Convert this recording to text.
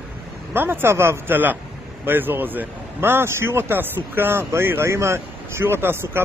מה מצב האבטלה באזור הזה? מה שיעור התעסוקה בעיר? האם שיעור התעסוקה